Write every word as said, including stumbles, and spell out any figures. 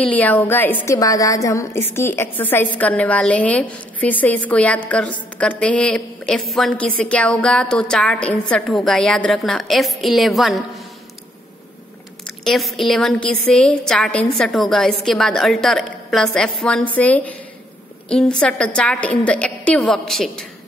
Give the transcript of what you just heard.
लिया होगा। इसके बाद आज हम इसकी एक्सरसाइज करने वाले हैं। फिर से इसको याद कर करते हैं। एफ वन की से क्या होगा, तो चार्ट इंसर्ट होगा, याद रखना। F eleven F eleven की से चार्ट इंसर्ट होगा। इसके बाद alter plus F one से insert chart in the active worksheet.